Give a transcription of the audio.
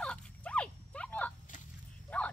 ចៃចៃនោះនោះ។